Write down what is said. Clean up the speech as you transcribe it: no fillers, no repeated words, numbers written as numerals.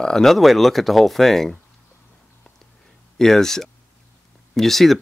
Another way to look at the whole thing is you see the